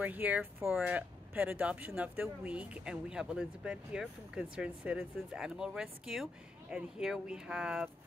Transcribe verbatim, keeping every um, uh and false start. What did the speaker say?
We're here for Pet Adoption of the Week, and we have Elizabeth here from Concerned Citizens Animal Rescue. And here we have